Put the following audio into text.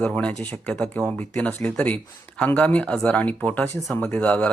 होण्याची शक्यता किंवा भीती नसली तरी हंगामी आजार आणि पोटाशी संबंधित आजार.